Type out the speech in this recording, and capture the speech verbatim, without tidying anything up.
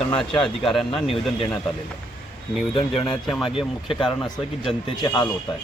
अधिकाऱ्यांना निवेदन देण्यात आलेलं आहे. निवेदन देण्याच्या मागे मुख्य कारण असं की जनतेचे हाल होत आहे.